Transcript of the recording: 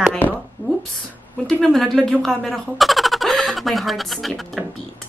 Tayo. Whoops! Muntik na malaglag yung camera ko. My heart skipped a beat.